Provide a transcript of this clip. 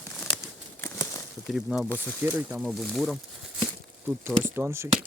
Потрібно або сокирою, там, або буром. Тут ось тонший.